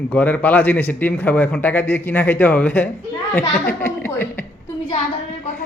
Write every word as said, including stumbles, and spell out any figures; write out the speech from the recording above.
ঘরের পালা জিনিসের ডিম খাবো, এখন টাকা দিয়ে কিনা খাইতে হবে। না, আমি আদার কম কই, তুমি যে আদারের কথা।